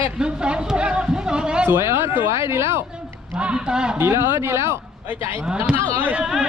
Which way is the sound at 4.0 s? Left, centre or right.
Right.